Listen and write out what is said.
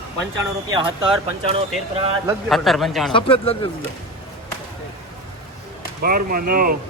95 રૂપિયા, 17 95 તીર્થરાજ. 17 95. સફેદ લખજો. 12માં 9.